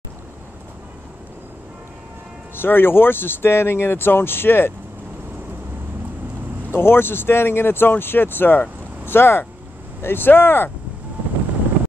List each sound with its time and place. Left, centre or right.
2.5 s speech: left
6.7 s speech: left